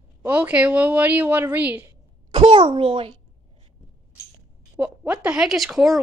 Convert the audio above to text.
Okay, well, what do you want to read? Corduroy. What the heck is corduroy?